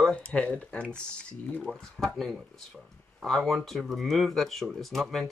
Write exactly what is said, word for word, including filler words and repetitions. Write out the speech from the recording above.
Go ahead and see what's happening with this phone. I want to remove that short. It's not meant.